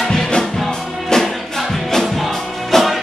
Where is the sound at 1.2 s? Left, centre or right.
Centre.